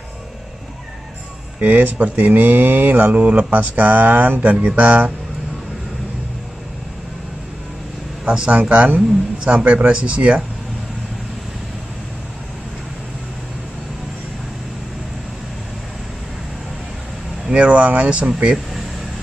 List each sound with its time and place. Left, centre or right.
1.6 s speech: right
8.3 s a man's voice: right
17.5 s a man's voice: right